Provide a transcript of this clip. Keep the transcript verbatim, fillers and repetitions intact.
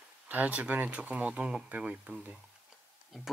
달 주변에 조금 어두운 것 빼고 이쁜데.